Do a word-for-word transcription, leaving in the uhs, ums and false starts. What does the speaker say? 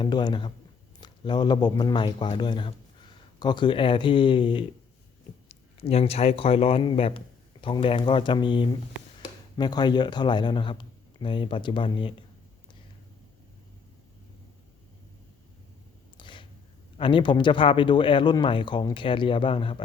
ด้วยนะครับ แล้วระบบมันใหม่กว่าด้วยนะครับ ก็คือแอร์ที่ยังใช้คอยล์ร้อนแบบทองแดงก็จะมีไม่ค่อยเยอะเท่าไหร่แล้วนะครับ ในปัจจุบันนี้ อันนี้ผมจะพาไปดูแอร์รุ่นใหม่ของ Carrier บ้างนะครับ